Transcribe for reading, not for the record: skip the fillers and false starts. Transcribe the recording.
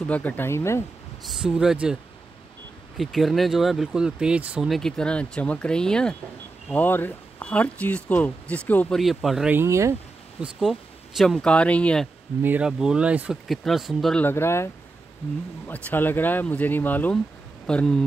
सुबह का टाइम है, सूरज की किरणें जो है बिल्कुल तेज सोने की तरह चमक रही हैं और हर चीज़ को जिसके ऊपर ये पड़ रही हैं उसको चमका रही हैं। मेरा बोलना इस वक्त कितना सुंदर लग रहा है, अच्छा लग रहा है, मुझे नहीं मालूम, पर।